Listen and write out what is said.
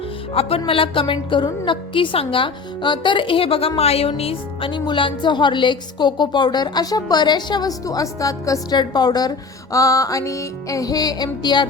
आपण मला कमेंट करून नक्की सांगा. तर हे बघा, मायोनीज आणि मुलांचं Horlicks, cocoa powder अशा बऱ्याचशा वस्तू असतात, कस्टर्ड पावडर आणि हे MTR.